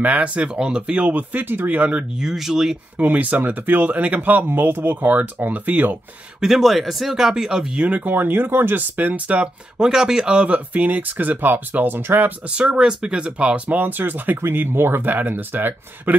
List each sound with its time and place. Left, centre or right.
0.0 s speech: right
0.5 s speech: centre
1.0 s speech: right
1.7 s speech: right
2.1 s speech: centre
3.0 s speech: right
6.4 s speech: centre
7.8 s speech: right
8.1 s speech: right
8.9 s speech: right
9.8 s speech: centre; by 12.4 s right
12.4 s speech: right
13.7 s speech: right